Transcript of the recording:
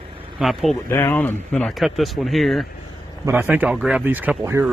And I pulled it down, and then I cut this one here. But I think I'll grab these couple here.